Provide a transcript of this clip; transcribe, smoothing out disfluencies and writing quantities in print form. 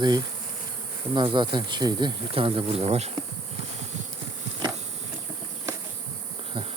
Değil. Bunlar zaten şeydi. Bir tane de burada var.